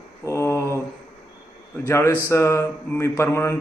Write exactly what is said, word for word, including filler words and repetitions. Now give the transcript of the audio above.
अ, ज्यावेळेस अ, मी परमनंट.